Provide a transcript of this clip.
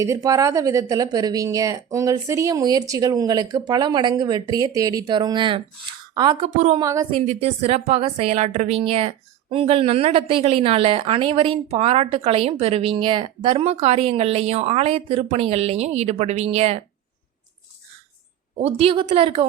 எதிர்பாராத விதத்தில் பெறுவீங்க. உங்கள் சிறிய முயற்சிகள் உங்களுக்கு பல மடங்கு வெற்றியை தேடி தருங்க. ஆக்கப்பூர்வமாக சிந்தித்து சிறப்பாக செயலாற்றுவீங்க. உங்கள் நன்னடத்தைகளினால அனைவரின் பாராட்டுக்களையும் பெறுவீங்க. தர்ம காரியங்கள்லையும் ஆலய திருப்பணிகள்லையும் ஈடுபடுவீங்க. உத்தியோகத்தில் இருக்க.